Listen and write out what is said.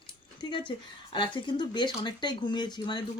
ঠিক আছে। আর আজকে কিন্তু বেশ অনেকটাই ঘুমিয়েছি, মানে।